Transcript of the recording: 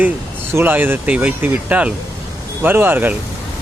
சூலாயுதத்தை வைத்துவிட்டால் வருவார்கள்.